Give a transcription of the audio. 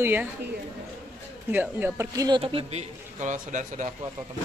Ya. Iya. Nggak per kilo tapi. Nanti kalau saudara-saudaraku atau teman.